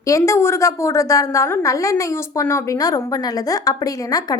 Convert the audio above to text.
எந்த ஊறுகாய் போடுறதா இருந்தாலும் நல்லெண்ணெய் யூஸ் பண்ணோம் அப்படின்னா ரொம்ப நல்லது. அப்படி இல்லைன்னா